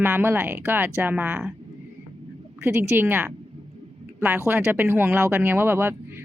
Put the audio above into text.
มาเมื่อไหร่ก็อาจจะมา คือจริงๆอ่ะ หลายคนอาจจะเป็นห่วงเรากันไงว่าแบบว่า